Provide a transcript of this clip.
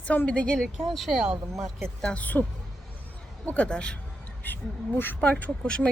Son bir de gelirken şey aldım marketten, su. Bu kadar. Bu şu park çok hoşuma.